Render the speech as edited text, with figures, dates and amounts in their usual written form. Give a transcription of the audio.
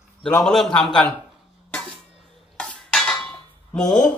เดี๋ยวเรามาเริ่มทำกัน หมู